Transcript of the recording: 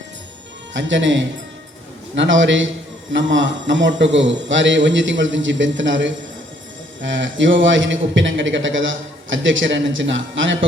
ಅಂಚನೆ ನನವರಿ ನಮ್ಮೊಟ್ಟುಗು ಬಾರಿ ಒಂಜಿ ತಿಂಗಳು ದಿಂಚಿ ಬೆಂತನಾರು ಯುವವಾಹಿನಿ ಉಪ್ಪಿನಂಗಡಿ ಘಟಕದ ಅಧ್ಯಕ್ಷರೇನಂಚಿನ ನಾಣ್ಯಪ್ಪ.